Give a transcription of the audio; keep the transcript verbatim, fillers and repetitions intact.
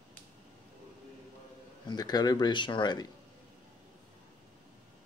And the calibration ready.